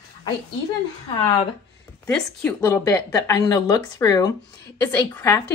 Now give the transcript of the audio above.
I even have this cute little bit that I'm gonna look through. It's a crafting